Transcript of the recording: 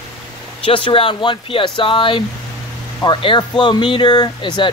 Just around 1 PSI. Our airflow meter is at